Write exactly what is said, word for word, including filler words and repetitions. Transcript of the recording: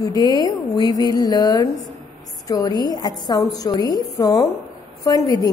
Today we will learn story at sound story from Fun with.